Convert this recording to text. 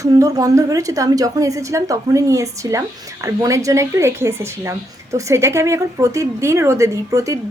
সুন্দর গন্ধ বেরোচ্ছে। তো আমি যখন এসেছিলাম তখনই নিয়ে এসেছিলাম, আর বোনের জন্য একটু রেখে এসেছিলাম। তো সেটাকে আমি এখন প্রতিদিন রোদে দিই।